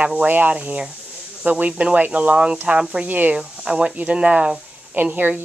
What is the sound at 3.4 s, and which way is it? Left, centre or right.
Speech, centre.